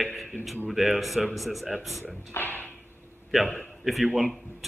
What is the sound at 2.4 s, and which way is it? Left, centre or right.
Drawer open or close, left.